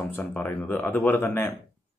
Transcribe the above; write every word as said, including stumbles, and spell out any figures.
Thomson പറയുന്നത്. അതുപോലെ തന്നെ.